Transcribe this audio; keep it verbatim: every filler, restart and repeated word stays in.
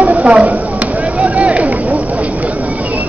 ルト。